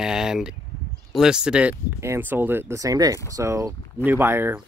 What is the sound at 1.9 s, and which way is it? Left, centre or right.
Speech, right.